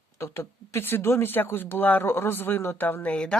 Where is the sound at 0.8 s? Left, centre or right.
Left.